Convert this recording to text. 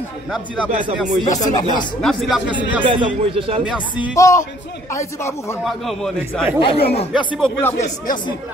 N ap di laprès mèsi. Mèsi laprès. N ap di laprès mèsi. Mèsi. Oh! Ayiti pa pou vann. Merci beaucoup la presse. Merci.